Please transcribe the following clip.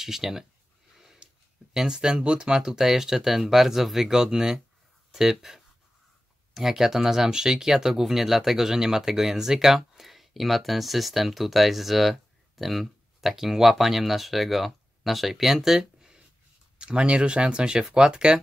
Ciśniemy. Więc ten but ma tutaj jeszcze ten bardzo wygodny typ, jak ja to nazywam, szyjki, a to głównie dlatego, że nie ma tego języka i ma ten system tutaj z tym takim łapaniem naszej pięty. Ma nieruszającą się wkładkę.